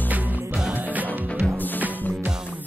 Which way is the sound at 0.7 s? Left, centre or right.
Right.